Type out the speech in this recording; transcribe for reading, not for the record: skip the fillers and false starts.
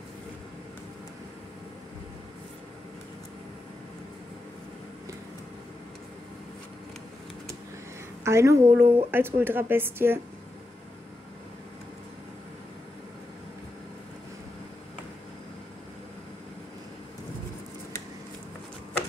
Eine Holo als Ultrabestie.